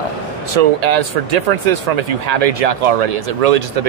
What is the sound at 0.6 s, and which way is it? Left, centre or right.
Speech, right.